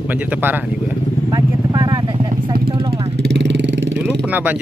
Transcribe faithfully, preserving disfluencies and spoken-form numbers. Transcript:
Banjir terparah nih, Bu ya? Banjir terparah, tidak bisa ditolong lah. Dulu pernah banjir.